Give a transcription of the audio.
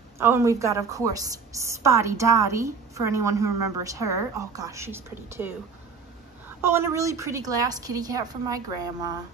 Oh, and we've got, of course, Spotty Dotty, for anyone who remembers her. Oh gosh, she's pretty too. Oh, and a really pretty glass kitty cat from my grandma.